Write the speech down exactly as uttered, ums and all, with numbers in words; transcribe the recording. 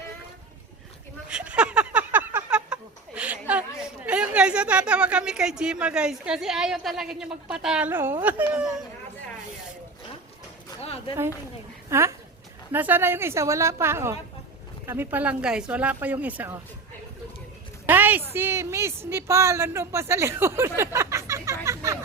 Ayun guys, natatawa kami kay Jima guys kasi ayaw talaga niya magpatalo. Ay, ha? Nasaan na yung isa? Wala pa oh. Kami pa lang guys, wala pa yung isa oh. Guys, si Miss Nepal nandun pa sa likod.